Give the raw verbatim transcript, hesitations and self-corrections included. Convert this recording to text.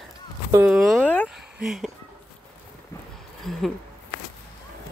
Oh.